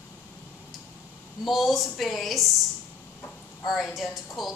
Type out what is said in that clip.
Moles of base are identical